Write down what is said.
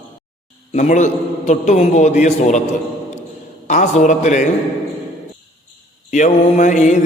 നമ്മൾ തൊട്ടു മുമ്പ് ഓതിയ സൂറത്ത്, ആ സൂറത്തിലെ യൗമഇദിൻ.